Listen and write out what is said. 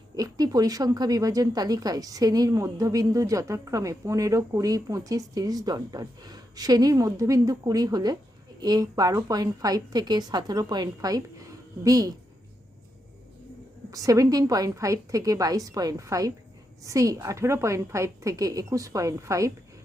একটি পরিসংখ্যা বিভাজন তালিকায় শ্রেণীর মধ্যবিন্দু যথাক্রমে 15, 20, 25, 30 dot dot. শ্রেণীর মধ্যবিন্দু 20 হলে এ 12.5 থেকে 17.5, বি 17.5 থেকে 22.5, সি 18.5 থেকে 21.5।